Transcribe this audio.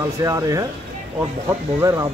से आ रहे हैं और बहुत भव्य।